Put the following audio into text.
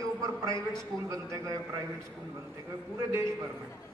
ऊपर private school बनते गए, प्राइवेट स्कूल बनते गए पूरे देश भर में।